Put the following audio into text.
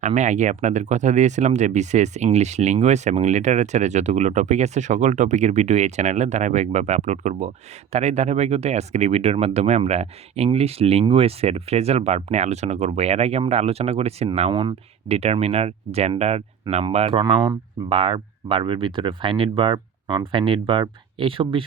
আমি আগে আপনাদের কথা দিয়েছিলাম যে BCS English language এবং লিটারেচারে যতগুলো টপিক আছে সকল টপিকের ভিডিও এই চ্যানেলে ধারাবাহিকভাবে আপলোড করব। তার এই ধারাবাহিকতায় আজকের এই ভিডিওর মাধ্যমে আমরা ইংলিশ ল্যাঙ্গুয়েজের ফ্রেজাল ভার্ব নিয়ে আলোচনা করব। এর আগে আমরা আলোচনা করেছি noun, determiner, gender, number, pronoun, verb, ভার্বের ভিতরে finite verb, non finite verb, এইসব বিষয়।